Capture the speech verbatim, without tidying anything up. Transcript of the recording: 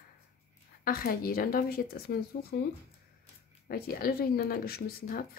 Ach herrje, dann darf ich jetzt erstmal suchen, weil ich die alle durcheinander geschmissen habe.